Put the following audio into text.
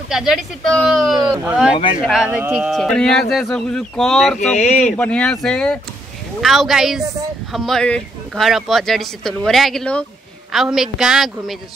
जड़ी शीतल। अच्छा, ठीक छे। बढ़िया से सब कुछ कर, सब कुछ बढ़िया से। आओ गाइस, हमर घर पर जड़ी शीतल ओरा गेलो। आओ हमें गाँ घूमे।